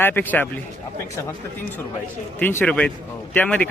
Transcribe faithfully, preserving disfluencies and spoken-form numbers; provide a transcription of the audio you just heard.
काय अपेक्षा आपली? अपेक्षा फक्त तीनशे रुपयाची. तीनशे रुपये. त्यामध्ये.